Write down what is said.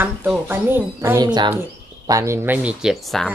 มตัวปลานิ่น ปลานิลสาม ไม่มีเกล็ด ปลานิลไม่มีเกล็ดสาม